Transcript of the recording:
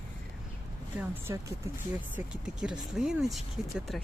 Там всякі такі рослиночки.